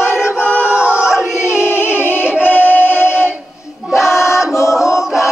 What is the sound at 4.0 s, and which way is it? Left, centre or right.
Music, left.